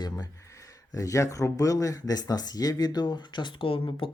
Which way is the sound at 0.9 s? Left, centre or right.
Left.